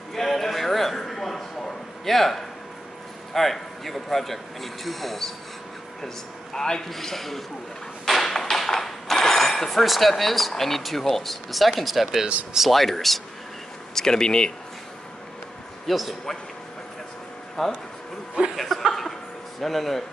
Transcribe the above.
All the way around. Yeah. All right, you have a project. I need 2 holes because I can do something really cool with it. The first step is I need 2 holes. The second step is sliders. It's going to be neat. You'll see. White cats? Huh? What do white cats have to do with this? No, no, no.